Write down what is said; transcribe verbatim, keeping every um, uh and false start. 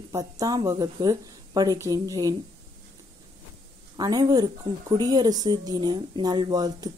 பத்தாம் வகுப்பு படிக்கின்றேன். அனைவருக்கும் குடியரசு தின நல்வாழ்த்து.